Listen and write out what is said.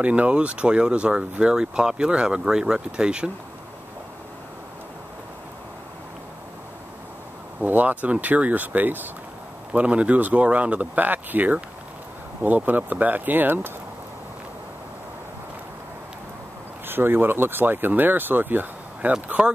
Everybody knows Toyotas are very popular, have a great reputation. Lots of interior space. What I'm going to do is go around to the back here. We'll open up the back end, show you what it looks like in there. So if you have cargo